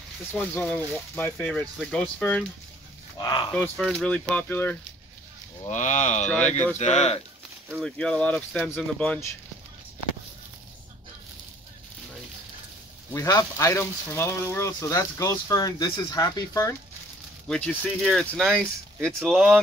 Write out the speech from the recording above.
This one's one of my favorites, the ghost fern. Wow. Ghost fern, really popular. Wow, look at that. And look, you got a lot of stems in the bunch. Nice. We have items from all over the world. So that's ghost fern. This is happy fern, which you see here. It's nice. It's long.